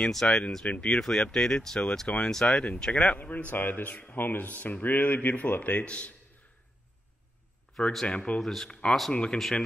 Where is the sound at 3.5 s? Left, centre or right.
Left.